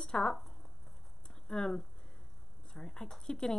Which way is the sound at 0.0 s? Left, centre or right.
Centre.